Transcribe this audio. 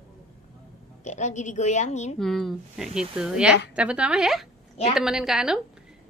Kayak lagi digoyangin. Kayak gitu ya. Cabut mama ya. Ya. Ditemenin Kak Anum.